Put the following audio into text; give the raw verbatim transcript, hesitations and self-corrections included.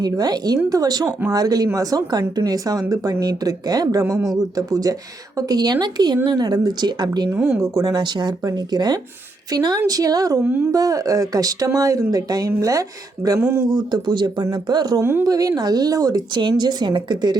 பண்ணிடுவேன். இந்த வருஷம் மார்கழி மாதம் கண்டினியூஸாக வந்து பண்ணிகிட்ருக்கேன் பிரம்ம முகூர்த்த பூஜை. ஓகே, எனக்கு என்ன நடந்துச்சு அப்படின்னு உங்கள் கூட நான் ஷேர் பண்ணிக்கிறேன். ஃபினான்ஷியலாக ரொம்ப கஷ்டமாக இருந்த டைமில் பிரம்ம முகூர்த்த பூஜை பண்ணப்போ ரொம்பவே நல்ல ஒரு சேஞ்சஸ் எனக்கு தெரிஞ்சு.